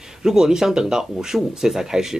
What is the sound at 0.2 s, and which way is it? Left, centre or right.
Speech, centre.